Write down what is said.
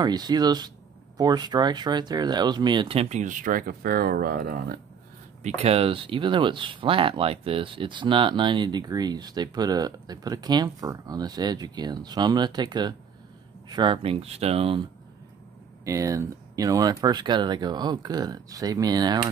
You see those 4 strikes right there? That was me attempting to strike a ferro rod on it. Because even though it's flat like this, it's not 90 degrees. They put a chamfer on this edge again. So I'm going to take a sharpening stone, and you know, when I first got it, I go, oh good, it saved me an hour.